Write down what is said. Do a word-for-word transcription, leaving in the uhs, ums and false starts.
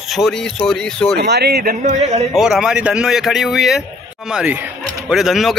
Sorry sorry sorry. हमारी धन्नो ये खड़ी और हमारी धन्नो ये खड़ी हुई है हमारी, और ये धन्नो।